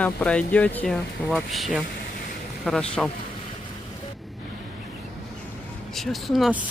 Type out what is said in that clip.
Пройдете вообще хорошо. Сейчас у нас